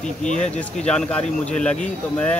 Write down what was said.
की है, जिसकी जानकारी मुझे लगी तो मैं।